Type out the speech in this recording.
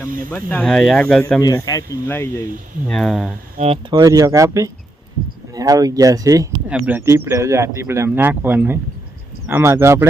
તમને બતાવી. હા, એ આગળ તમને. કાપીને લઈ જવી. હા, થોરીઓ કાપી અને આવી ગયા છે આપણે ટીપડે. જો આ ટીપડે નાખવાનું હોય આમાં તો આપણે.